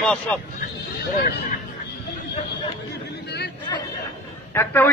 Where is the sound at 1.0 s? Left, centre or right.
Left.